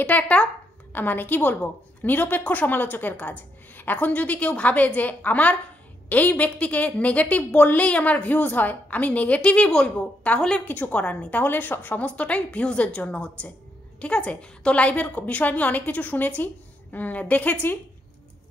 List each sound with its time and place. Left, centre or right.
0.0 s a woman's voice: left
0.9 s a woman's voice: left
11.0 s a woman's voice: centre
12.0 s a woman's voice: left